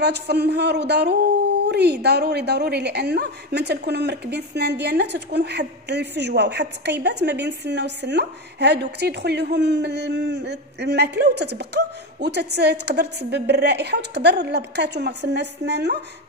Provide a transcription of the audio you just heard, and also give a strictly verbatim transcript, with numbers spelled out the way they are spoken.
في النهار، وضروري ضروري ضروري، لأن من تنكونوا مركبين السنان ديالنا تتكون واحد الفجوة وواحد التقيبات ما بين السنة والسنة، هادوك تيدخل لهم الماكلة وتتبقى وتتقدر تسبب الرائحة، وتقدر لا بقات وما غسلنا سناننا.